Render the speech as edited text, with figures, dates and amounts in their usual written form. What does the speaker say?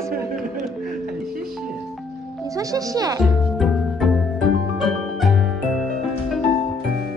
谢谢。你说谢谢。